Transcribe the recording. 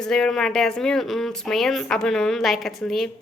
Da yorumlarda yazmayı unutmayın. Abone olun, like atın diye.